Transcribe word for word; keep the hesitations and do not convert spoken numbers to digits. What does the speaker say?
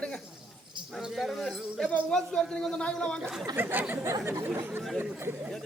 ஏப்பா, ஓசு வரத்துக்கு வந்து நாய்க்குள்ள வாங்க.